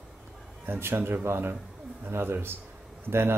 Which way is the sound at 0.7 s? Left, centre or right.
Right.